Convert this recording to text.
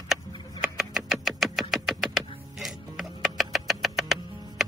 (no speech)